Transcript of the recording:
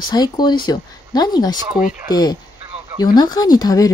最高ですよ。何が至高って、夜中に食べる。